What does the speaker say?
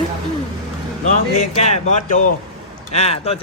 ร้องเพลงแก้บอสโจ ต้น